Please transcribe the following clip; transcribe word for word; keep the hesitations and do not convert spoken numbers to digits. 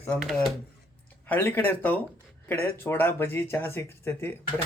ಅಂದ್ರೆ ಹಳ್ಳಿ ಕಡೆ ಇರ್ತಾವೆ. ಈ ಕಡೆ ಚೋಡಾ, ಬಜ್ಜಿ, ಚಹಾ ಸಿಗ್ತಿರ್ತೈತಿ. ಬರೀ.